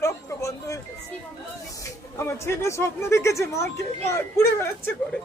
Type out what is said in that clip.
রক্ত বন্ধ হয়ে গেছে। আমার ছেলে স্বপ্ন দেখেছে মাকে, মা ঘুরে বেড়াচ্ছে করে।